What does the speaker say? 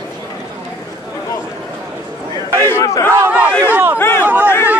Rama!